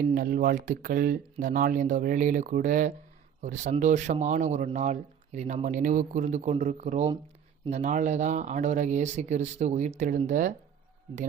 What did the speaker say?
நல்வாழ்த்துக்கள். இந்த நாள் இந்த வேளையில் கூட ஒரு சந்தோஷமான ஒரு நாள். இதை நம்ம நினைவு கூர்ந்து கொண்டிருக்கிறோம். இந்த நாளில் தான் ஆண்டவராகிய இயேசு கிறிஸ்து உயிர்த்தெழுந்த.